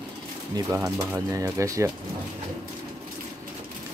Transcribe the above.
Ini bahan-bahannya ya guys ya.